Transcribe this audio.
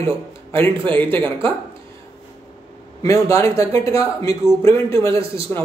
Identify అయితే కనుక మేము దానికి తగ్గట్టుగా మీకు ప్రివెంటివ్ మెజర్స్ తీసుకునే.